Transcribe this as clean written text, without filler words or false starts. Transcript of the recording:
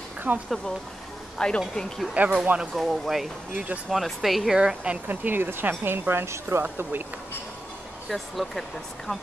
Comfortable. I don't think you ever want to go away. You just want to stay here and continue the champagne brunch throughout the week. Just look at this.